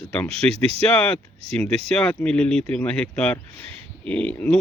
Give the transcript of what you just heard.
Там 60-70 мл на гектар. І, ну,